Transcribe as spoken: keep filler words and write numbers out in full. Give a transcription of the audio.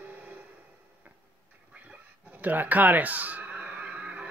Dracarys.